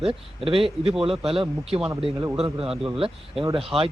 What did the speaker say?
எனவே இது போல பல முக்கியமான விடயங்களை உடனுக்குடன் அறிந்து கொள்ள எங்களுடைய ஹாய்.